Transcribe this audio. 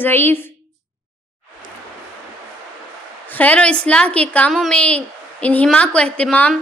ज़ईफ़, खैर और इस्लाह के कामों में इन्हिमाक व एहतमाम।